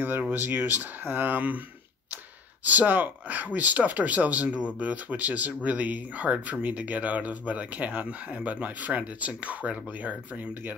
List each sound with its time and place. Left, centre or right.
0.3 s speech: right
2.6 s speech: right